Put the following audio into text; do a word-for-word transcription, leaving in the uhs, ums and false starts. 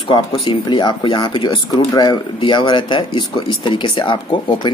इसको आपको सिंपली आपको यहाँ पे जो स्क्रू ड्राइवर दिया हुआ रहता है इसको इस तरीके से आपको ओपन।